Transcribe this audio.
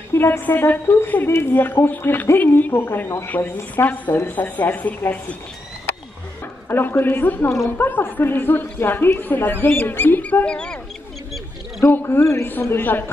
Qu'il accède à tous ses désirs, construire des nids pour qu'elle n'en choisisse qu'un seul, ça c'est assez classique. Alors que les autres n'en ont pas parce que les autres qui arrivent, c'est la vieille équipe. Donc eux, ils sont déjà